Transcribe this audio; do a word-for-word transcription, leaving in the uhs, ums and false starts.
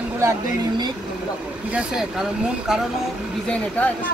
একদম ইউনিক, ঠিক আছে, কারণ মন কারণও ডিজাইন এটা। এটা।